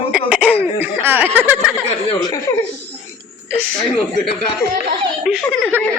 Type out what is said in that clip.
കൈ നോക്ക് കേട്ടാ.